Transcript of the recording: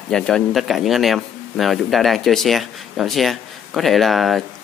Dành cho tất cả những anh em nào chúng ta đang chơi xe, chọn xe có thể là.